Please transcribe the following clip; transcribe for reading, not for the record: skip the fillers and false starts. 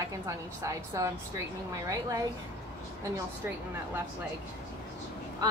Seconds on each side. So I'm straightening my right leg, then you'll straighten that left leg.